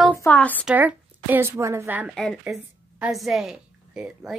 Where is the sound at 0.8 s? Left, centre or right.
Right.